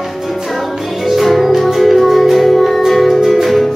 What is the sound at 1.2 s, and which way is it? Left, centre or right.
Music, centre.